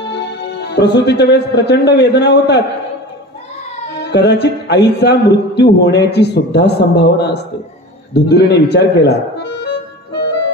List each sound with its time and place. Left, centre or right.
0.0 s music: left
1.0 s a man's voice: left
4.0 s a man's voice: left
9.4 s music: left